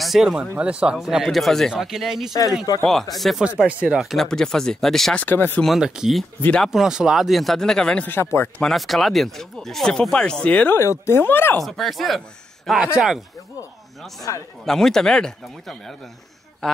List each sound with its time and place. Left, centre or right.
0.0 s speech: centre
3.6 s speech: centre
4.0 s speech: centre
5.1 s speech: left
5.8 s speech: centre
8.1 s speech: left
8.6 s speech: centre
10.7 s speech: left
11.6 s speech: centre
14.3 s speech: left
14.6 s speech: centre